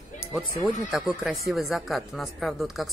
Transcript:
Вот сегодня такой красивый закат. У нас, правда, вот как